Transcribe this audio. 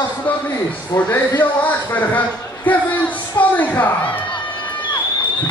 Last but not least, voor DVO Haaksbergen, Kevin Spanninga.